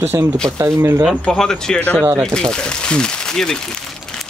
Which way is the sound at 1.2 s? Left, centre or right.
Centre.